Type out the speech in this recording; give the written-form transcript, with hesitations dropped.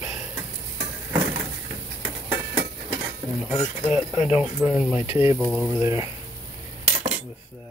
And hope that I don't burn my table over there with that.